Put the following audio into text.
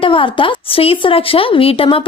വാർത്ത സ്ത്രീ സുരക്ഷ വീട്ടമ്മ.